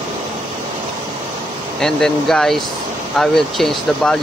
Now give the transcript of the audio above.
And then guys, I will change the value.